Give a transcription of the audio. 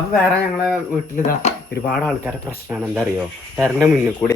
വേറെ ഞങ്ങളെ വീട്ടിലിതാ ഒരുപാട് ആൾക്കാരെ പ്രശ്നമാണ്. എന്താ അറിയോ, പെരന്റെ മുന്നിൽ കൂടെ.